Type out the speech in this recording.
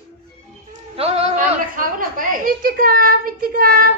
আমরা খাবো না পাই। মিষ্টি খা, মিষ্টি খা।